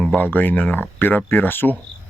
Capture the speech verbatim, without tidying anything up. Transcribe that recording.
Bagay na pira-piraso.